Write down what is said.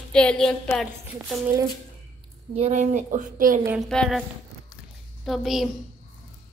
Australian parrot से तो मिले, ये रहे ऑस्ट्रेलियन पैरट। तो अभी।